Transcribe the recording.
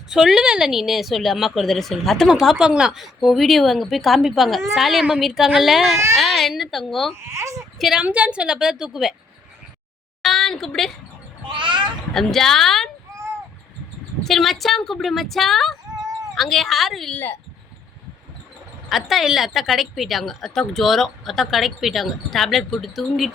சொல்லுவேல்ல நீனு சொல்லு, அம்மாவுக்கு ஒரு தடவை சொல்லு. அத்தம்மா பார்ப்பாங்களாம் உன் வீடியோ, அங்கே போய் காமிப்பாங்க. சாலி அம்மா இருக்காங்கல்ல. ஆ என்ன தங்கம்? சரி ரம்ஜான் சொல்ல, அப்போ தான் தூக்குவேன். ரம்ஜான் கூப்பிடு. ரம்ஜான். சரி மச்சான் கூப்பிடு. மச்சான். அங்கே யாரும் இல்லை, அத்தா இல்லை, அத்தா கடைக்கு போயிட்டாங்க. அத்தாவுக்கு ஜுரம், அத்தா கடைக்கு போயிட்டாங்க. டேப்லெட் போட்டு தூங்கிட்டு.